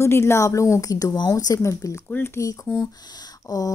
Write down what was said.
अल्हम्दुलिल्लाह आप लोगों की दुआओं से मैं बिल्कुल ठीक हूँ। और।